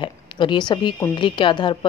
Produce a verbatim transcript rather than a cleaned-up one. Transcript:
और ये सभी कुंडली के आधार पर।